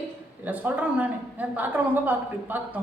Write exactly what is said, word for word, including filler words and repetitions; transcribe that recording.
இல்லை சொல்கிறேன் நான், பார்க்குறவங்க பார்க்கட்டு பார்க்கட்டும்.